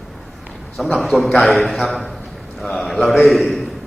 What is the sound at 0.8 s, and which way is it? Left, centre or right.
Speech, centre.